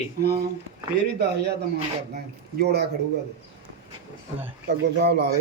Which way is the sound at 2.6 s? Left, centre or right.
Right.